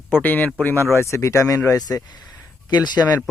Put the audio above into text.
প্রোটিনের পরিমাণ রয়েছে, ভিটামিন রয়েছে, ক্যালসিয়ামের।